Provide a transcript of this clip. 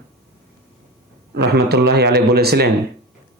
রহমতুল্লাহ আলাইহি বলেছিলেন,